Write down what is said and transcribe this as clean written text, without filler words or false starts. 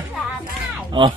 Oh.